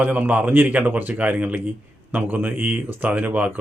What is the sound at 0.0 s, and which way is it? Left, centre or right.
Speech, right.